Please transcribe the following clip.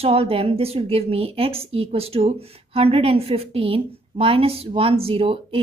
Solve them. This will give me x equals to 115 minus 108.